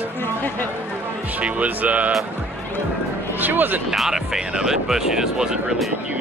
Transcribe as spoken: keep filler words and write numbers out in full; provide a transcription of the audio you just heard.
She was, uh, she wasn't not a fan of it, but she just wasn't really a huge